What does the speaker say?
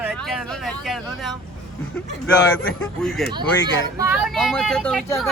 અત્યારે જો ને, અત્યારે જો ને આમ. જો, હોઈ ગઈ. હોઈ ગઈ. કોમર્સ છે તો વિચાર.